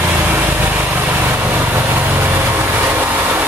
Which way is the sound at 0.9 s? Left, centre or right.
Right.